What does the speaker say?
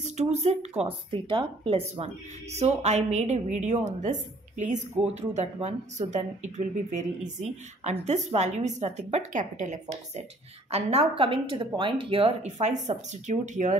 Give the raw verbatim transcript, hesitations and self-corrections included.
two z cos theta plus one. So I made a video on this. Please go through that one, so then it will be very easy. And this value is nothing but capital F of z. And now coming to the point here, if I substitute here